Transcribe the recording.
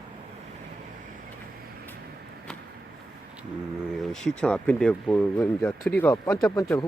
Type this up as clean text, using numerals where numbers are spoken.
여기 시청 앞인데 뭐 이제 트리가 반짝반짝.